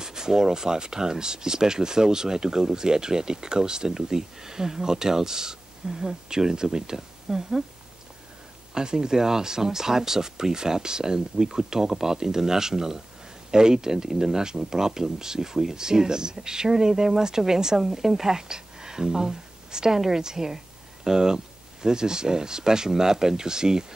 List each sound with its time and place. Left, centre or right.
0.0 s speech: centre
8.7 s a woman's voice: right